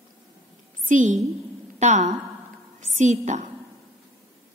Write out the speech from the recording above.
Sita, Sita.